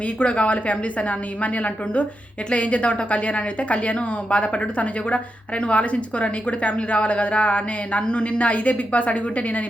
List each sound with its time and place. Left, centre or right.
0.2 s a woman's voice: left